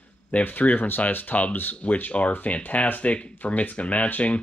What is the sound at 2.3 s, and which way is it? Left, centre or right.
Speech, left.